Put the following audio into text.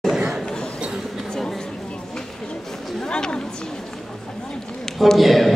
Première.